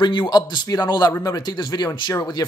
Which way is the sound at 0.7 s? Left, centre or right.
Left.